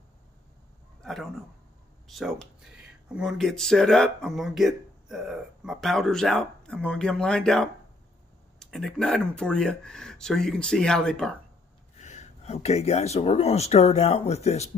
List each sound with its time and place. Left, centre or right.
1.0 s a sound: centre
2.0 s speech: centre
12.0 s speech: left